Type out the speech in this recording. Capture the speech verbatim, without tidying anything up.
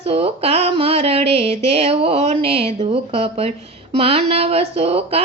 શું કામ રડે? દેવોને દુઃખ પડ્યું. માનવ શું કામ?